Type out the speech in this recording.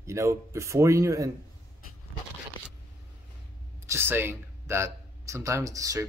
You know, before you knew, and just saying that sometimes the